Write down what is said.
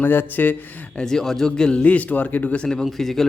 যাচ্ছে যে অযোগ্যের list work education এবং ফিজিক্যাল।